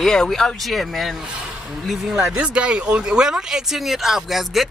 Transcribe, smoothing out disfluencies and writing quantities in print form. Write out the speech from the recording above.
Yeah, we out here, man, living like this guy. We're not acting it up, guys. Get